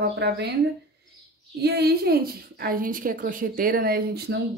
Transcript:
Para venda. E aí, gente, a gente que é crocheteira, né? A gente não